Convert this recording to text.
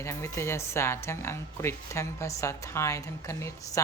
ทั้งวิทยาศาสตร์ ทั้งอังกฤษ ทั้งภาษาไทย ทั้งคณิตศาสตร์